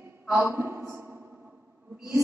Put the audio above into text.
How much? Rupees.